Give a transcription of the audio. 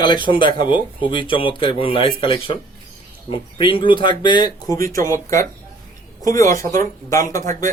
Collection দেখাবো, খুবই চমৎকার এবং নাইস কালেকশন, এবং প্রিন্টগুলো থাকবে খুবই চমৎকার, খুবই অসাধারণ। দামটা থাকবে।